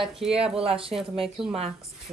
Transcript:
Aqui é a bolachinha também que o Marcos.